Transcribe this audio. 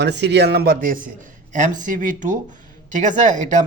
মানে serial number দিয়েছি MCB 2, ঠিক আছে। এটা।